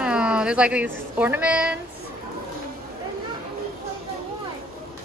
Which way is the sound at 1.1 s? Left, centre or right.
Centre.